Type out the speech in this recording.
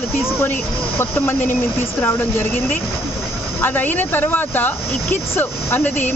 తీసుకొని కొత్త మందిని మేము తీసుకురావడం జరిగింది. అది అయిన తర్వాత ఈ కిట్స్ అన్నది.